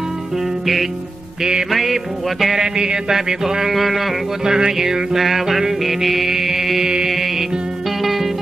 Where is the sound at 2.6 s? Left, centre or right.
Centre.